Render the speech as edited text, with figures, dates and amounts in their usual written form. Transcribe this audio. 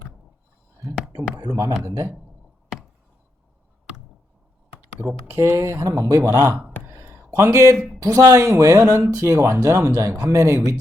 좀 별로 마음에 안 든데? 이렇게 하는 방법이 뭐나? 관계 부사인 where는 뒤에가 완전한 문장이고 반면에 which.